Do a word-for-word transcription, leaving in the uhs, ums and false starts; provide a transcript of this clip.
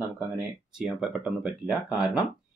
നമുക്കങ്ങനെ ചെയ്യാൻ പെട്ടെന്ന് പറ്റില്ല. കാരണം